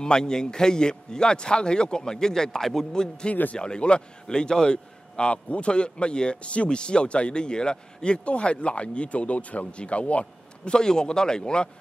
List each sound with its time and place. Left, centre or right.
0.0 s a man's voice: centre
10.7 s a man's voice: centre